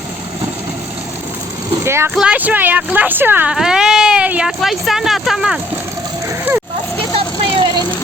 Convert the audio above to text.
Yaklaşma yaklaşma. Hey, yaklaşsan da atamaz. Basket atmayı öğrenin.